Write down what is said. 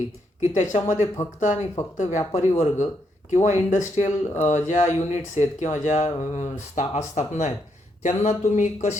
की त्याच्यामध्ये फक्त आणि फक्त व्यापारी वर्ग किंवा इंडस्ट्रीयल ज्या युनिट्स आहेत किंवा ज्या आस्थापना आहेत त्यांना तुम्ही कशा.